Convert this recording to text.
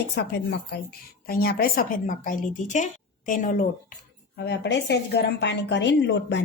એક સફેદ મકાઈ. તો અહીંયા આપણે સફેદ મકાઈ લીધી છે, તેનો લોટ. હવે આપણે સહેજ ગરમ પાણી કરીને લોટ બાંધી.